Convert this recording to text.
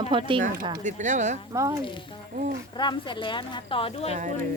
พ่อติ้งค่ะ ติดไปแล้วเหรอ ไม่ รำเสร็จแล้วนะคะ ต่อด้วยคุณ